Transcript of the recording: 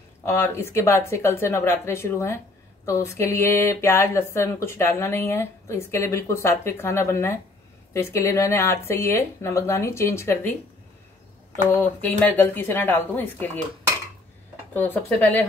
और इसके बाद से कल से नवरात्रे शुरू हैं, तो उसके लिए प्याज लहसुन कुछ डालना नहीं है, तो इसके लिए बिल्कुल सात्विक खाना बनना है। तो इसके लिए मैंने आज से ये नमकदानी चेंज कर दी, तो कहीं मैं गलती से ना डाल दूँ इसके लिए। तो सबसे पहले